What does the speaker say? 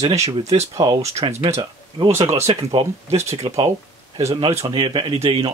There's an issue with this pole's transmitter. We've also got a second problem. This particular pole has a note on here about LED not